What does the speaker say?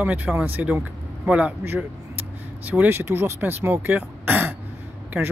Permet de faire avancer. Donc voilà, si vous voulez, j'ai toujours ce pincement au cœur quand je